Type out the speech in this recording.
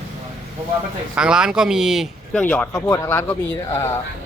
ทางร้านก็มีเครื่องหยอดข้าวโพดทางร้านก็มี